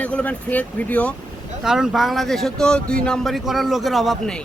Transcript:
এগুলো fake video, কারণ বাংলাদেশে তো দুই নাম্বারই করার লোকের অভাব নেই।